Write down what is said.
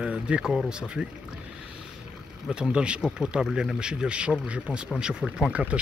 ديكور وصافي، ما تنظنش eau potable لأن ماشي ديال الشرب، je pense pas. نشوفوا ال pancarte.